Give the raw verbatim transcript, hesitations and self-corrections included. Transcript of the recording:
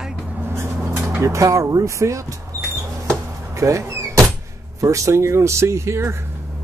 Your power roof vent. Okay. First thing you're gonna see here.